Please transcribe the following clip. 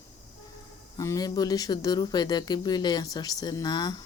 আমি বলি শুধু রুফাইদাকে বিলাই আঁচাচ্ছে না।